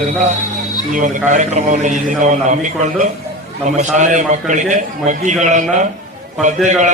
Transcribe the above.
ಈ ಒಂದು ಕಾರ್ಯಕ್ರಮವನ್ನು ಈ ದಿನವನ್ನು ಹಮ್ಮಿಕೊಂಡು ನಮ್ಮ ಶಾಲೆಯ ಮಕ್ಕಳಿಗೆ ಮಗ್ಗಿಗಳನ್ನ, ಪದ್ಯಗಳನ್ನ.